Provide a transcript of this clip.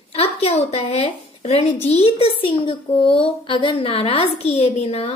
अब क्या होता है, रणजीत सिंह को अगर नाराज किए बिना।